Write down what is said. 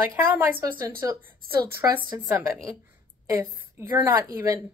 Like, how am I supposed to still trust in somebody if you're not even